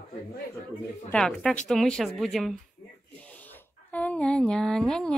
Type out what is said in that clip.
Так что мы сейчас будем... Ня-ня-ня-ня.